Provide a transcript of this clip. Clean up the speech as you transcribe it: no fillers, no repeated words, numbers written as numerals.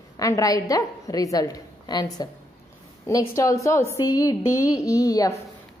And write the result answer. Next also C, D, E, F.